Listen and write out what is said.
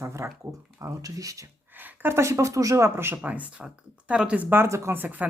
Wraku. A oczywiście. Karta się powtórzyła, proszę Państwa. Tarot jest bardzo konsekwentny.